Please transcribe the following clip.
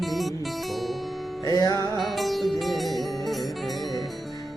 સંદેશો એ આપજે રે.